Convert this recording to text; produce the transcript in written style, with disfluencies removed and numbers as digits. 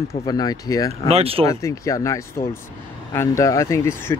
Overnight here. Night stall. I think, yeah, night stalls. And I think this should